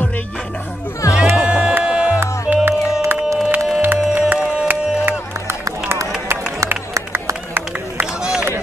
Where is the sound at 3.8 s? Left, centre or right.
Right.